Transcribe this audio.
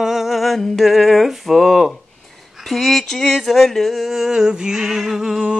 Wonderful. Peaches, I love you.